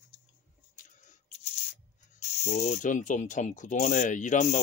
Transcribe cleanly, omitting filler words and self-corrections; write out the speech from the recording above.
전 좀 참 그동안에 일한다고.